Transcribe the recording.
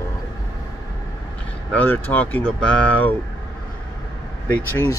Now they're talking about they changed